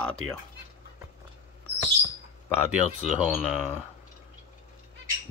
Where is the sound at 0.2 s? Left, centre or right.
Right.